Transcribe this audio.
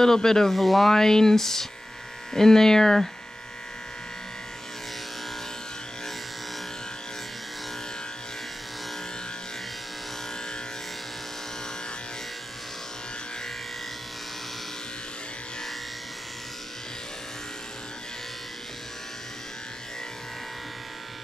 Little bit of lines in there.